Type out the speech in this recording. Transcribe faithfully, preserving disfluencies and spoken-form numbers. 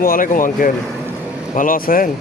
আলাইকুম আঙ্কেল, ভালো আছেন?